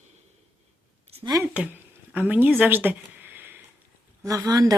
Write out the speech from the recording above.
Знаєте, а мені завжди лаванда.